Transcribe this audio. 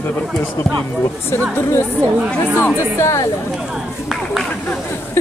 Perché sto bimbo? Sono senza sale.